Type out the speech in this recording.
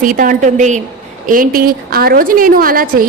సీత అంటుంది. ఏంటి ఆ రోజు నేను అలా